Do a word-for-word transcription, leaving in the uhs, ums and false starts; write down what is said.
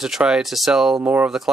To try to sell more of the